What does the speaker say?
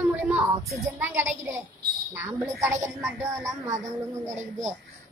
மூலியமா ஆக்சிஜன் தான் கிடைக்குது. நம்மளுக்கு கிடைக்கிறது மட்டும் இல்லாமல் மற்றவங்களுக்கும் கிடைக்குது.